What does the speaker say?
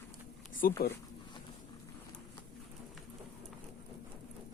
Супер.